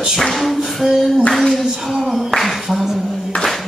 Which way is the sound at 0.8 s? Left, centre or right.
Centre.